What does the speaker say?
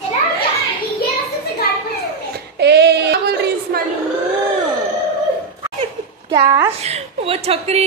ए बोल रही इस मालूम क्या वो छकरी।